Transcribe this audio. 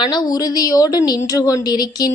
மன உறுதியோடு நின்று கொண்டிருக்கின்றீர்கள்.